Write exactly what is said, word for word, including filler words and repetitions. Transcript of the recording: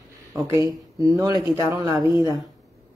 ¿Ok? No le quitaron la vida.